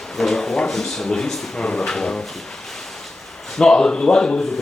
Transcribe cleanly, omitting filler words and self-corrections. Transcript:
Прорахувати все, логістику прорахувати. Ну, але будувати будуть.